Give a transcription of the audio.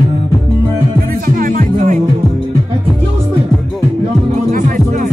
Excuse me. Y'all know.